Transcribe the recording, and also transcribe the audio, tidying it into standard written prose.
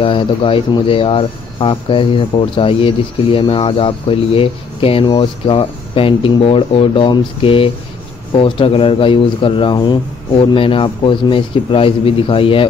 है। तो गाइस मुझे यार आपका ऐसी सपोर्ट चाहिए, जिसके लिए मैं आज आपके लिए कैनवास का पेंटिंग बोर्ड और डॉम्स के पोस्टर कलर का यूज़ कर रहा हूँ। और मैंने आपको इसमें इसकी प्राइस भी दिखाई है।